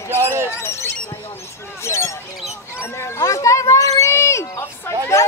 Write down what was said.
Got it. Go, Rory!